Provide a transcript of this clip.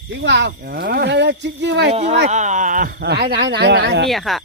จริงเปล่า เดี๋ยวๆ ชี้ไว้ ชี้ไว้ ไหน ไหน ไหน ไหน เนี่ยค่ะ